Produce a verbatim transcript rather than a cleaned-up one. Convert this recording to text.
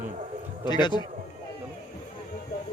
ঠিক তো দেখো। আছে।